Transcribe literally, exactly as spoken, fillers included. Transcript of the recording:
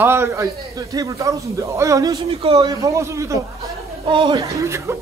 아, 아, 테이블 따로 쓴대. 아, 안녕하십니까. 예, 반갑습니다. 아,